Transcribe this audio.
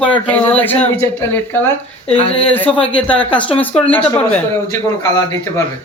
এই যে দেখেন, নিচেরটা রেড কালার। এই সোফা কি তারা কাস্টমাইজ করে নিতে পারবে? যে কোনো কালার নিতে পারবে।